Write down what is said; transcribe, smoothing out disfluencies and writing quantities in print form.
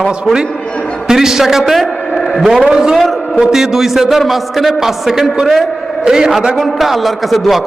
নামাজ পড়ি 30 টাকাতে বড় জোর প্রতি দুই সেজদার মাঝখানে 5 সেকেন্ড করে এই আধা ঘন্টা আল্লাহর কাছে দোয়া।